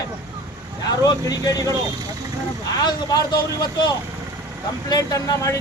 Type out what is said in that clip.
ಯಾರೋ ಕಿಡಿಗೇಡಿಗಳು ಆಗಬಾರ್ದವ್ರು ಇವತ್ತು ಕಂಪ್ಲೇಂಟ್ ಅನ್ನ ಮಾಡಿ.